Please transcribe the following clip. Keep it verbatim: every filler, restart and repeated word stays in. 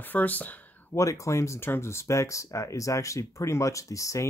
First, what it claims in terms of specs uh, is actually pretty much the same.